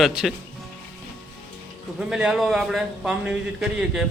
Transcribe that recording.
છે. તો ફેમિલી, હાલો હવે આપણે ફાર્મની વિઝિટ કરીએ કે.